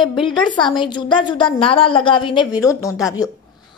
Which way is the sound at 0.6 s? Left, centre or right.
Centre.